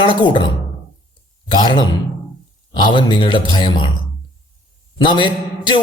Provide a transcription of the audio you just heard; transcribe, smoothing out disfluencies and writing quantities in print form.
കണക്കുകൂട്ടണം. കാരണം അവൻ നിങ്ങളുടെ ഭയമാണ്. നാം ഏറ്റവും